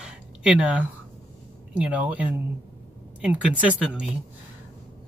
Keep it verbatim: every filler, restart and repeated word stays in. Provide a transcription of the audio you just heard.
In a, you know, in inconsistently.